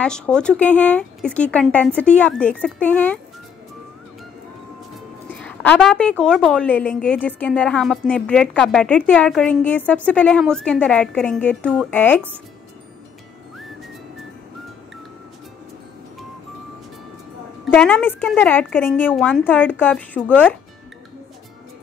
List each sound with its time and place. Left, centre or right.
0.0 s a woman's voice: centre
4.9 s a woman's voice: centre
17.6 s a woman's voice: centre